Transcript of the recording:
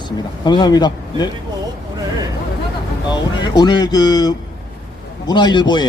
감사합니다. 네. 그리고 오늘 그 문화일보에.